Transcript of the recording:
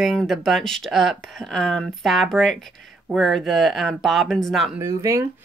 The bunched up fabric where the bobbin's not moving.